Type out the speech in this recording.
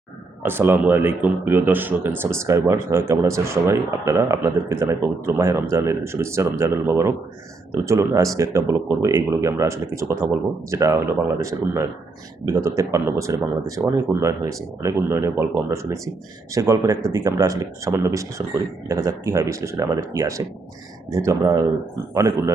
আসসালামু আলাইকুম প্রিয় দর্শক এন্ড সাবস্ক্রাইবার, কেমন আছেন সবাই আপনারা? আপনাদেরকে জানাই পবিত্র মাহে রমজানের শুভেচ্ছা, রমজানুল মোবারক। তো চলুন আজকে একটা ব্লগ করবো। এই ব্লগে আমরা আসলে কিছু কথা বলবো, যেটা হলো বাংলাদেশের উন্নয়ন। বিগত 53 বছরে বাংলাদেশে অনেক উন্নয়ন হয়েছে, অনেক উন্নয়নের গল্প আমরা শুনেছি। সেই গল্পের একটা দিক আমরা আসলে সামান্য বিশ্লেষণ করি, দেখা যাক কী হয় বিশ্লেষণে আমাদের কী আসে। যেহেতু আমরা অনেক উন্নয়ন।